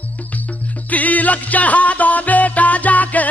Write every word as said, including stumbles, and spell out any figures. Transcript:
तिलक चढ़ा दो बेटा जाके।